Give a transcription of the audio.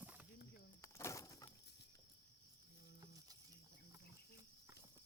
Junjun.